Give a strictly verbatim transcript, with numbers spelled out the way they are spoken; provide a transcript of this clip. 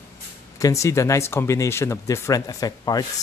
You can see the nice combination of different effect parts.